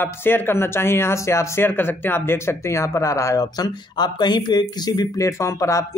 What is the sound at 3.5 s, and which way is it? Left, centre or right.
Speech, left.